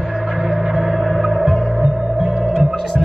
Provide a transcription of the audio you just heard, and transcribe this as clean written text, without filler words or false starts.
Just